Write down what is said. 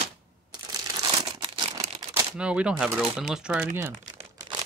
No, we don't have it open. Let's try it again.